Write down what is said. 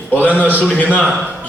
Олена Шульгіна.